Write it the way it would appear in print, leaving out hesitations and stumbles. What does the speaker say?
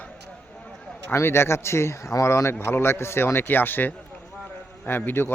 আমি দেখাচ্ছি, আমার অনেক ভালো লাগতেছে, অনেকেই আসে, হ্যাঁ, ভিডিও।